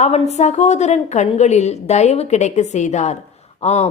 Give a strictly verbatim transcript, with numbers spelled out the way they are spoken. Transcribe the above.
அவன் சகோதரன் கண்களில் தயவு கிடைக்க செய்தார். ஆம்.